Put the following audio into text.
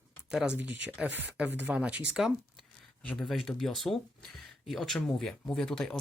Teraz widzicie, F2 naciskam, żeby wejść do BIOSu. I o czym mówię? Mówię tutaj o